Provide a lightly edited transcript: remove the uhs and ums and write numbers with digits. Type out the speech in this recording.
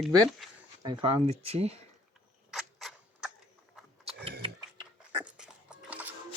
দেখবেন আমি পান দিচ্ছি।